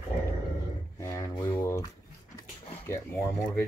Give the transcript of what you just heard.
And we will get more and more videos.